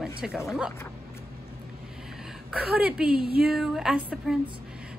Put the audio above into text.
Went to go and look. "Could it be you?" asked the prince.